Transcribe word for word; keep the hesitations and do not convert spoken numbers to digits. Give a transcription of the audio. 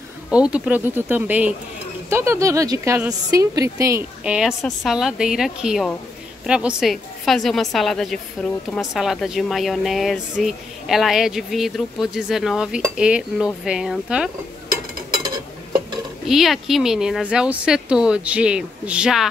Outro produto também que toda dona de casa sempre tem é essa saladeira aqui, ó. Pra você fazer uma salada de fruta, uma salada de maionese. Ela é de vidro por dezenove e noventa. E aqui, meninas, é o setor de jarra.